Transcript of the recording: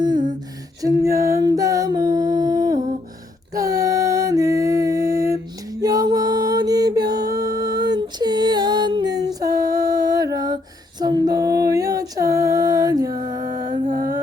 측량 다 못하네. 영원히 변치 않는 사랑 성도여 찬양하세.